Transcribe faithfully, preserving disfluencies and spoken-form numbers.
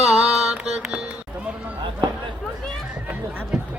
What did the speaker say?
માત કી.